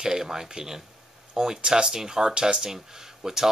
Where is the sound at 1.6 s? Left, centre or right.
Right.